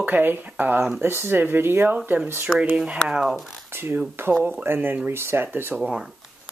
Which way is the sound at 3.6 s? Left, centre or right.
Right.